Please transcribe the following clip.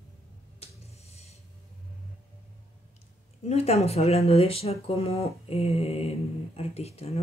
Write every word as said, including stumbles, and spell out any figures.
No estamos hablando de ella como eh, artista, ¿no?